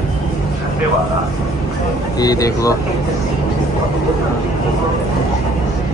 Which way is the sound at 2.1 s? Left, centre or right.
Centre.